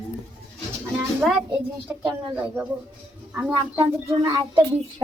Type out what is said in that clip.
মানে আমরা এই জিনিসটা কেমন লাগাবো, আমি আপনাদের জন্য একটা।